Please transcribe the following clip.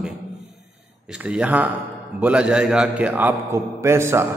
में। इसलिए यहाँ बोला जाएगा कि आपको पैसा।